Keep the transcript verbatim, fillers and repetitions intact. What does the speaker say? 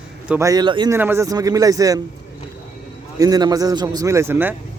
তো ভাই, এলো ইঞ্জিন নাম্বার কি মিলাইছেন? ইঞ্জিন নাম্বার সব কিছু মিলাইছেন না?